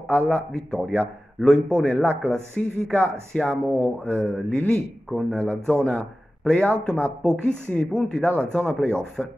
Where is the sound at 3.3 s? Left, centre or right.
Left.